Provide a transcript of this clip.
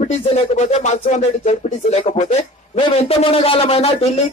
ZPTC లేకపోతే, Madhusudan Reddy ZPTC లేకపోతే మేము ఎంత మునగాలమైనా ఢిల్లీ.